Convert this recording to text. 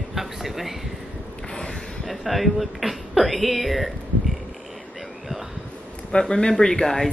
Opposite way. That's how you look right here. And there we go. But remember, you guys,